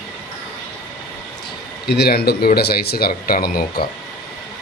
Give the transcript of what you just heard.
ഇത് രണ്ടും ഇവിടെ സൈസ് കറക്റ്റാണെന്ന് നോക്കാം.